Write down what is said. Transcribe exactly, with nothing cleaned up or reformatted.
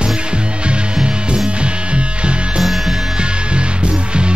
(no speech)